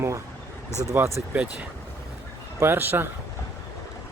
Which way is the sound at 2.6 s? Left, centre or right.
Right.